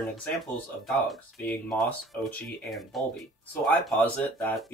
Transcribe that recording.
Examples of dogs, being Moss, Oatchi, and Bulby. So I posit that